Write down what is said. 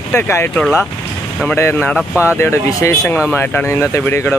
Hi tech ആയിട്ടുള്ള നമ്മുടെ നടപ്പാതയുടെ വിശേഷങ്ങളുമായിട്ടാണ് ഇന്നത്തെ വീഡിയോ കൂടെ.